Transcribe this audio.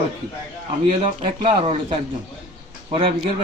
আমি এলাম একলা আর হলো চারজন। পরে আমি।